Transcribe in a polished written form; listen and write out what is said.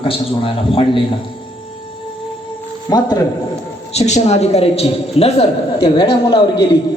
कशा जोडायला फाडलेला. मात्र शिक्षण अधिकाऱ्याची नजर त्या वेड्या मुलावर गेली.